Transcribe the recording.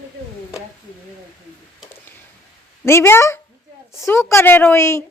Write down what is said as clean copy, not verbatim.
દિવ્યા, શું કરે રોઈ?